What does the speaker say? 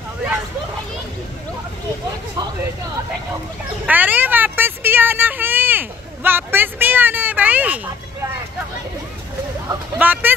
अरे वापस भी आना है, वापस भी आना है भाई, वापस।